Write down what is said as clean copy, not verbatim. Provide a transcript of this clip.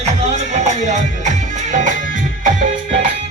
అనుకుంటాం ఈ రాత్రి.